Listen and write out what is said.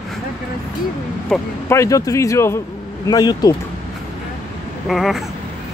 Да, красивые. Пойдет видео на YouTube. Ага.